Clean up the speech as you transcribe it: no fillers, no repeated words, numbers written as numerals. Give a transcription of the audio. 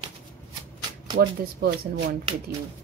What this person want with you?